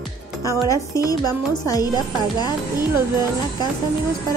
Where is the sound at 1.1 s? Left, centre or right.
Centre.